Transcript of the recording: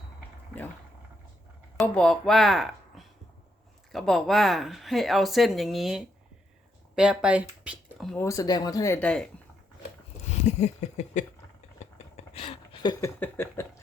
เดี๋ยว เขาบอกว่าให้เอาเส้นอย่างนี้ แปะไปโอ้แสดงว่าท่านได้